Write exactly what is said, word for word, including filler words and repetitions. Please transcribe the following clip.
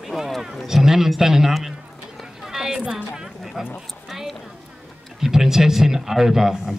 So, nenn uns deinen Namen. Alba. Alba. Die Prinzessin Alba.